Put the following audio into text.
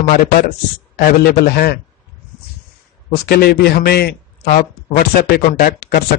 हमारे पास अवेलेबल हैं। उसके लिए भी हमें आप व्हाट्सएप पे कांटेक्ट कर सकते।